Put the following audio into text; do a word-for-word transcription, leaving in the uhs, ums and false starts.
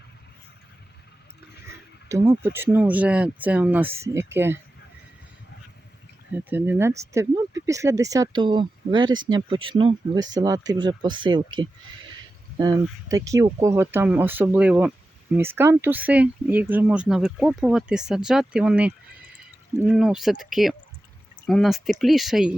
Тому почну вже, це у нас яке одинадцяте, ну, після десятого вересня почну висилати вже посилки. Такі, у кого там особливо міскантуси, їх вже можна викопувати, саджати. Вони, ну, все-таки у нас тепліше.